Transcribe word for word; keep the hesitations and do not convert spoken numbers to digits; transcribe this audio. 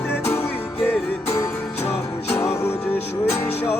তুই কে রে তুই, সব সহজ শৈশব।